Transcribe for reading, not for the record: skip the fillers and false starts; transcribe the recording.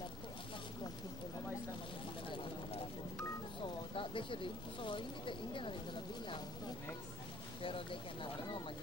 So, they should, so hindi na rin nila bilang. Next. Pero they cannot, ano,